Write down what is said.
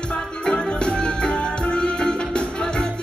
Everybody wanna be.